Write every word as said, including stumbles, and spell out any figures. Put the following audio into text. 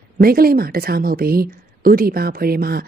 မိန်းကလေးမှာတခြားမဟုတ်ပေဦးဒီပါဖွဲ့တွေမှာ။